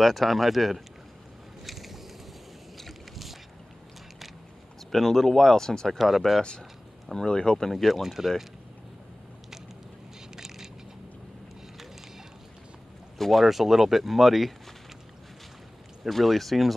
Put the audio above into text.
That time I did. It's been a little while since I caught a bass. I'm really hoping to get one today. The water's a little bit muddy. It really seems